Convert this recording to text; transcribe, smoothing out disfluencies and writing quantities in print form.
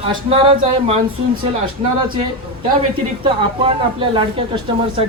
असणारच आहे, monsoon sale असणारच आहे. त्या व्यतिरिक्त आपण आपल्या लाडक्या कस्टमरसाठी.